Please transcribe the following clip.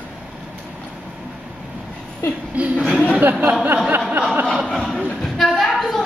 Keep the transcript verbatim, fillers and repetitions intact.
Now that was